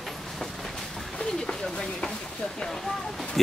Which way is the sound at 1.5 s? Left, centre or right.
Centre.